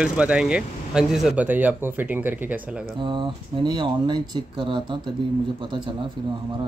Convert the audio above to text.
बताएंगे। हाँ जी सर, बताइए आपको फिटिंग करके कैसा लगा? मैंने ये ऑनलाइन चेक कर रहा था तभी मुझे पता चला। फिर हमारा।